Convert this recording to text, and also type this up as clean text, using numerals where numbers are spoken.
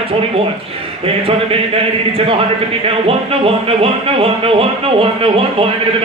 21. And 20 man, 80 to 150 now. 1, 1, 1, 1, 1, 1, 1, 1, 1.